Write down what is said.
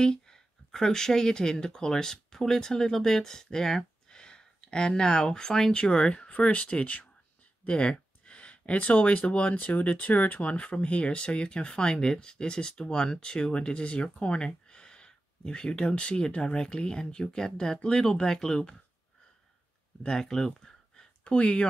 Crochet it in the colors, pull it a little bit there, and now find your first stitch there. It's always the 1, 2, the third one from here, so you can find it. This is the 1, 2, and this is your corner. If you don't see it directly, and you get that little back loop, back loop. Pull your